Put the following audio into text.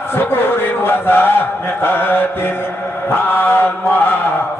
سكور وذا نقات مع.